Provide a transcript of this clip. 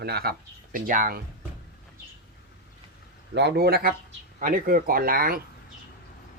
นะครับ เป็นยาง ลองดูนะครับ อันนี้คือก่อนล้าง